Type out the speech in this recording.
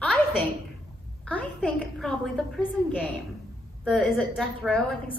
I think probably the prison game. Is it Death Row? I think it's